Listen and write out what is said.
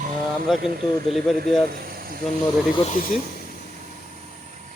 আমরা কিন্তু ডেলিভারি দেওয়ার জন্য রেডি করতেছি।